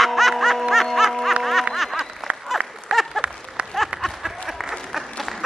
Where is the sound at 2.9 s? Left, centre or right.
Right.